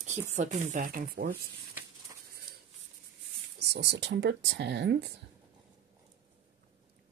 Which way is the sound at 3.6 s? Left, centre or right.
Right.